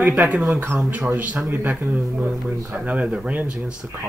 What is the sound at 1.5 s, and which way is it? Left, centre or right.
Speech, right.